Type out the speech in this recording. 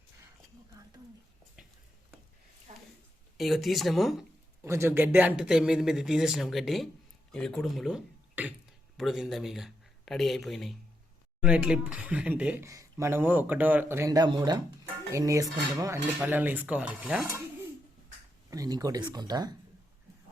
ఇక తీసినాము, కొంచెం గడ్డి అంటితే మీద మీద తీసేసినాము గడ్డి. ఇవి కుడుములు ఇప్పుడు తిందాం. ఇక రెడీ అయిపోయినాయి. ఎట్లా అంటే మనము ఒకటో రెండా మూడా ఎన్ని వేసుకుంటామో అన్ని పళ్ళెంలో వేసుకోవాలి ఇట్లా. నేను ఇంకోటి వేసుకుంటా.